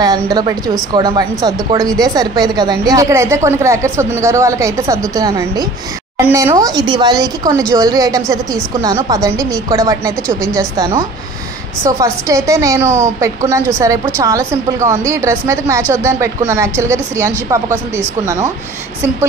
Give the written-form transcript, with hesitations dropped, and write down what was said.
ఎండలో పెట్టి చూసుకోవడం, వాటిని సర్దుకోవడం ఇదే సరిపోయేది కదండి. ఇక్కడైతే కొన్ని క్రాకర్స్ వదిన గారు వాళ్ళకైతే సర్దుతున్నానండి. అండ్ నేను ఈ దివాళీకి కొన్ని జ్యువెలరీ ఐటమ్స్ అయితే తీసుకున్నాను. పదండి మీకు కూడా వాటిని అయితే చూపించేస్తాను. సో ఫస్ట్ అయితే నేను పెట్టుకున్నాను చూసారా, ఇప్పుడు చాలా సింపుల్గా ఉంది. ఈ డ్రెస్ మీద మ్యాచ్ వద్దని పెట్టుకున్నాను. యాక్చువల్గా అయితే శ్రీయాంశి పాప కోసం తీసుకున్నాను. సింపుల్.